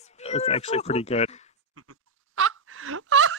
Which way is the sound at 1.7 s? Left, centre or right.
Right.